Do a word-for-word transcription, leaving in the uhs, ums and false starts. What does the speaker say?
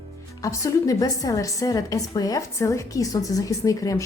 Абсолютний бестселер серед S P F – це легкий сонцезахисний крем.